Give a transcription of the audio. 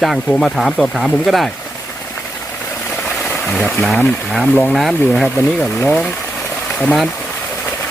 จ้างโทรมาถามสอบถามผมก็ได้ นะครับน้ำลองน้ำอยู่นะครับ วันนี้ก็ลอง ประมาณ